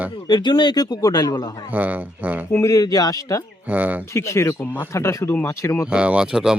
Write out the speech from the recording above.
এর জন্য একে ক্রোকোডাইল বলা হয়। হ্যাঁ হ্যাঁ। কুমিরের যে আঁশটা, হ্যাঁ, ঠিক সেরকম, মাথাটা শুধু মাছের মতো। হ্যাঁ, মাথাটা।